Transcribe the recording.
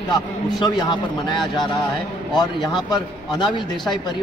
का उत्सव यहाँ पर मनाया जा रहा है और यहाँ पर अनाविल देसाई परिवार।